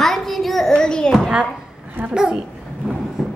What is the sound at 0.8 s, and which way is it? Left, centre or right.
Speech, centre.